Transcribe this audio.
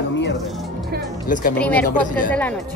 Mierda. Les cambiamos los nombres y Primer podcast ya. de la noche.